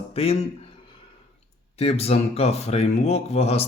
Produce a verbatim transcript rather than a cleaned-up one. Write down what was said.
Сатин. Тип замка Frame Lock, вага.